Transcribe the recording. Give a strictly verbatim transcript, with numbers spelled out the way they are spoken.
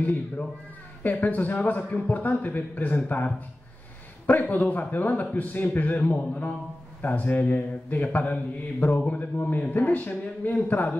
Libro, e penso sia una cosa più importante per presentarti. Però io potevo farti la domanda più semplice del mondo, no? La serie, di che parla il libro, come del momento. Invece mi è, mi è entrato.